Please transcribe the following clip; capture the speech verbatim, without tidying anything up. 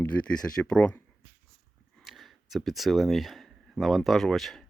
дві тисячі Pro. Це підсилений навантажувач.